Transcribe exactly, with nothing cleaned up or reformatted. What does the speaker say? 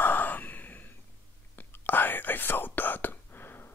Um, I, I thought that.